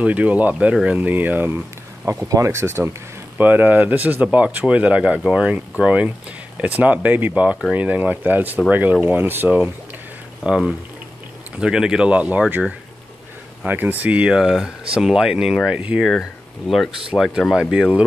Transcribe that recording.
Do a lot better in the aquaponic system. But this is the bok choy that I got growing. It's not baby bok or anything like that. It's the regular one, so they're going to get a lot larger. I can see some lightning right here. Looks like there might be a little